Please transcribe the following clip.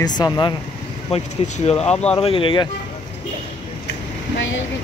İnsanlar vakit geçiriyorlar. Abla araba geliyor, gel. Ben.